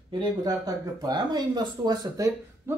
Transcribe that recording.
Ir jeigu dar tą GPM investuosi, taip, nu.